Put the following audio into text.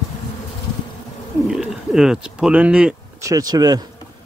Evet, polenli çerçeve.